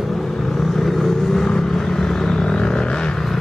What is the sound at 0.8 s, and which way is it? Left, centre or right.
Vehicle, centre.